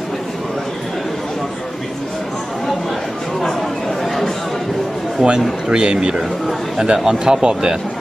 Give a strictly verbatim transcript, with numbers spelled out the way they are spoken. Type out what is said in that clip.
point three eight meter. And then on top of that,